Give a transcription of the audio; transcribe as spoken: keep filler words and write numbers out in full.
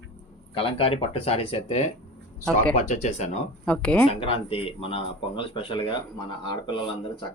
కలంకారీ పట్టు సారీస్ అయితే stock purchase చేశాను. ఓకే. సంక్రాంతి, మన పొంగల్ స్పెషల్ గా మన ఆడపిల్లలందరూ.